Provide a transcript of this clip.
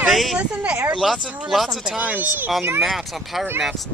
Listen to Eric. Lots of times on the maps, on pirate maps,